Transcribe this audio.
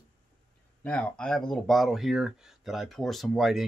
Now, I have a little bottle here that I pour some white ink.